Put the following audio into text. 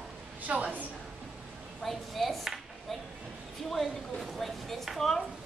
Show us. Like this. Like if you wanted to go like this far.